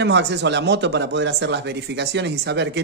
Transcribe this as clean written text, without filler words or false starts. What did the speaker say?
Tenemos acceso a la moto para poder hacer las verificaciones y saber qué